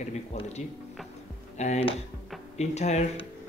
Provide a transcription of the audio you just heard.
Academic quality, and entire.